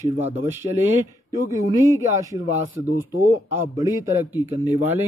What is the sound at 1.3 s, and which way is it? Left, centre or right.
Speech, centre.